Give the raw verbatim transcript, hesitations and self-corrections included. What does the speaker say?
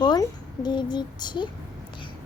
দিয়ে দিচ্ছি।